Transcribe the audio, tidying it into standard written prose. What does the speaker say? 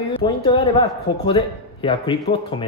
いうポイントがあれば、ここでヘアクリップを止め